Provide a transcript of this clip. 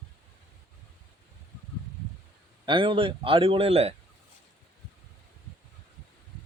എങ്ങനെയുണ്ട്? അടിപൊളിയല്ലേ?